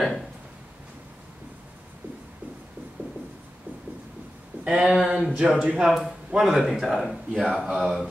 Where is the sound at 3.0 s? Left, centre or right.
Right.